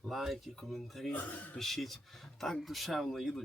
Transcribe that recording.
Лайки, коментарі, пишіть. Так душевно їду.